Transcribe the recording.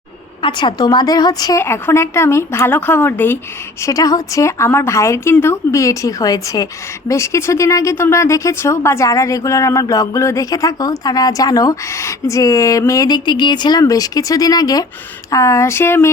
আচ্ছা, তোমাদের হচ্ছে এখন একটা আমি ভালো খবর দেই, সেটা হচ্ছে আমার ভাইয়ের কিন্তু বিয়ে ঠিক হয়েছে। বেশ কিছুদিন আগে তোমরা দেখেছো বা যারা রেগুলার আমার ব্লগগুলো দেখে থাকো তারা জানো যে মেয়ে দেখতে গিয়েছিলাম বেশ কিছুদিন আগে। সে মেয়ে।